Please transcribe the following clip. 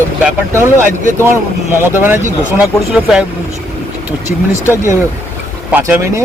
ব্যাপারটা হলো, আজকে তোমার মমতা ব্যানার্জি ঘোষণা করেছিল চিফ মিনিস্টার যে পাঁচা।